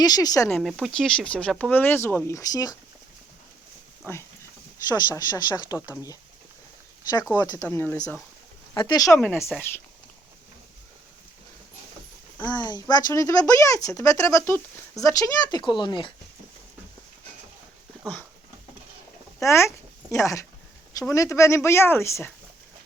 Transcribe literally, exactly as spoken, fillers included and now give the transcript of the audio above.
Потішився ними, потішився, вже повилизував їх всіх. Ой, що ще, ще, ще хто там є? Ще кого ти там не лизав? А ти що мене несеш? Ай, бач, вони тебе бояться, тебе треба тут зачиняти коло них. О. Так, Яр, щоб вони тебе не боялися.